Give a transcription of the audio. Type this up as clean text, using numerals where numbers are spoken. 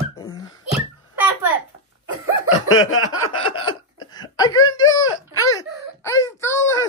Backflip. I couldn't do it. I fell.